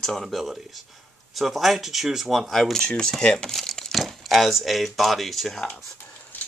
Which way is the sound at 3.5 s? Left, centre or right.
Centre.